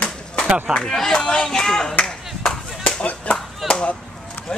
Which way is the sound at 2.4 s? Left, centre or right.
Centre.